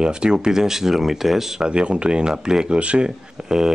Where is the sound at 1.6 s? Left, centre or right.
Centre.